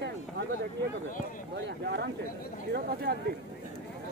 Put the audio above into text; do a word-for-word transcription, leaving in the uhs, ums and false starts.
आगे देखिए कभी आराम से।